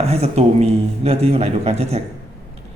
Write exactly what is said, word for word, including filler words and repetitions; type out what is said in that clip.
ให้ศัตรูมีเลือดที่เท่าไหร่โดยการใช้แท็ก